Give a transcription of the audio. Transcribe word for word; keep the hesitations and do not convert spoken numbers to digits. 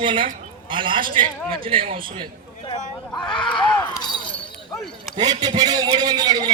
ఆ లాస్టే, మధ్యలో ఏం అవసరం లేదు. కోర్టు పొడవు మూడు వందల అడుగులు.